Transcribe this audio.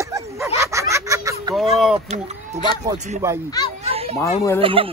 Stop. Tó bá continue báyìí, màá rún ẹ lẹ́nu.